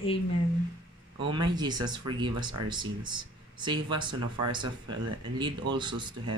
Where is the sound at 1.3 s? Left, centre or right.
Centre.